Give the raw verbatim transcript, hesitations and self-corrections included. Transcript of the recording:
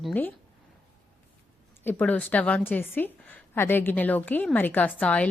ఇప్పుడు stove on చేసి అదే గిన్నెలోకి మరి కాస్త ఆయిల్.